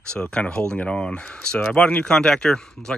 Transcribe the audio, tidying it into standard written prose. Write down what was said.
So kind of holding it on. So I bought a new contactor. It's like